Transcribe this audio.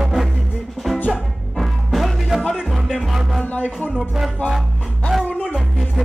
Tell me if I gun them or a life who no prefer. Or who no love it.